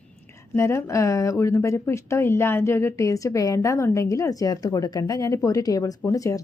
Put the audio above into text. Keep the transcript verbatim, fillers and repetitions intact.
അന്നേരം ഉഴുന്നുപരിപ്പ് ഇഷ്ടമില്ല, അതിന്റെ ഒരു ടേസ്റ്റ് വേണ്ടാന്നുണ്ടെങ്കിൽ അത് ചേർത്ത് കൊടുക്കണ്ട. ഞാനിപ്പോൾ ഒരു ടേബിൾ സ്പൂൺ ചേർത്ത്.